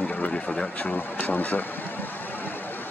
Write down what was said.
Get ready for the actual sunset.